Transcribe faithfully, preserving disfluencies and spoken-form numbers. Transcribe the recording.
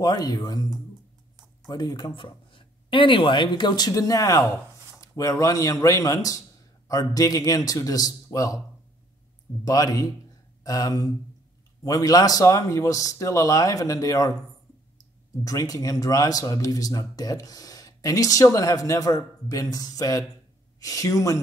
Are you and where do you come from? Anyway, we go to the now, where Ronnie and Raymond are digging into this, well, body. Um, when we last saw him, he was still alive, and then they are drinking him dry, so I believe he's not dead. And these children have never been fed human.